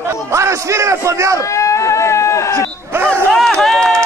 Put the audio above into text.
Аре, свириме памяр!